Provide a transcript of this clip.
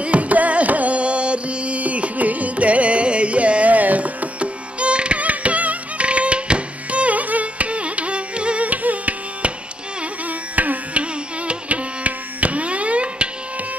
Hari Hridaya.